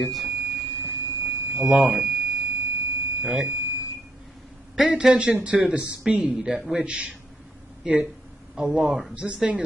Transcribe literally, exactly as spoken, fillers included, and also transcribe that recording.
Alarm. All right. Pay attention to the speed at which it alarms. This thing